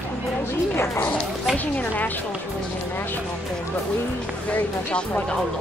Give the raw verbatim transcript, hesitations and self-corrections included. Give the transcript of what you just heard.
Beijing International is really an international thing, but we very much operate.